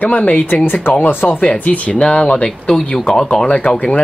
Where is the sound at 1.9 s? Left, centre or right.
Left.